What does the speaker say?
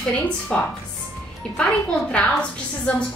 Diferentes formas. E para encontrá-los, precisamos